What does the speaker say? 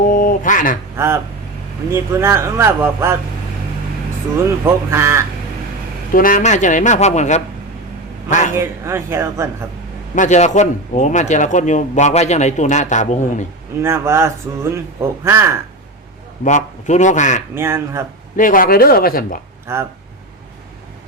พระนะ ครับวันนี้ตัวนั้นมาบอกว่า065 ตัวนามาจากไหนมาพร้อมกันครับ มาเฮ็ดมาเฮ็ดคนครับ มาเทละคนโอ้มาเทละคนอยู่บอกว่าจังไหนตัวนาตาบ่ฮุงนี่ นะว่า065 บอก065 แม่นครับ เลขออกเลยเด้อว่าซั่นบอก ครับ